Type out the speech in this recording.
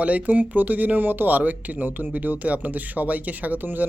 আলাইকুম। প্রতিদিনের মতো আরও একটি নতুন ভিডিওতে আপনাদের সবাইকে স্বাগতম।